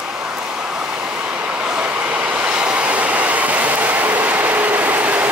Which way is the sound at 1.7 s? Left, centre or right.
Right.